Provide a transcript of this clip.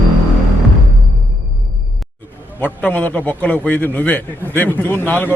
మొట్టమొదట బొక్కలోకి పోయేది నువ్వే. రేపు జూన్ 4.